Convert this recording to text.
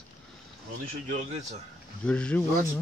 Он еще дергается. Да живой.